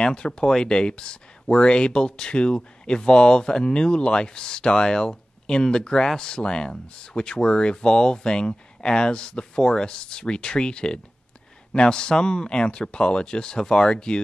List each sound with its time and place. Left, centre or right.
0.0 s speech: left